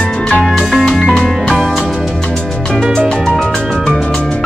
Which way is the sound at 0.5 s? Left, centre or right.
Centre.